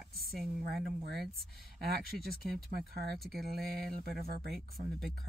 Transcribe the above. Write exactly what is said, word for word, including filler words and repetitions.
Sing random words. I actually just came to my car to get a little bit of a break from the big crowd.